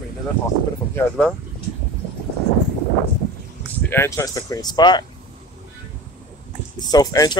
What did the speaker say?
Queen Elizabeth Hospital from here as well. This is the entrance to Queen's Park, the south entrance.